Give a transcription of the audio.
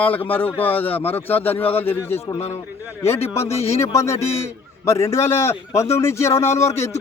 వాళ్ళకి మరొకసారి ధన్యవాదాలు తెలియజేసుకుంటున్నాను. ఏంటి ఇబ్బంది? ఈయన ఇబ్బంది ఏంటి? మరి 2019 నుంచి 24 వరకు ఎందుకు?